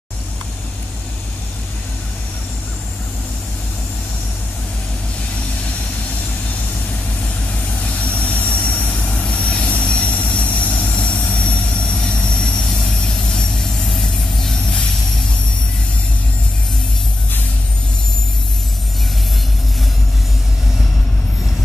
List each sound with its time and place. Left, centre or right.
7.8 s vehicle: left